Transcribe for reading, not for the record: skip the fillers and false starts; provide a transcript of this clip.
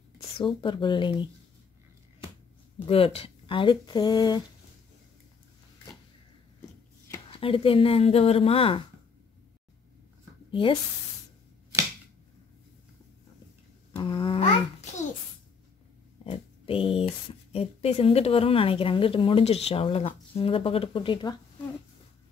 Super புள்ளினி, good. அடுத்து என்ன இங்கே வருமா? S, piece. Piece இங்கிட்டு வரும்னு நினைக்கிறேன். அங்கிட்டு முடிஞ்சிருச்சு, அவ்வளோதான். இந்த பக்கத்து கூட்டிகிட்டு வா.